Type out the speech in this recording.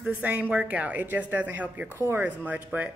The same workout. It just doesn't help your core as much, but